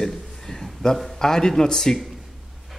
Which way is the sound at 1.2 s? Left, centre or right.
Centre.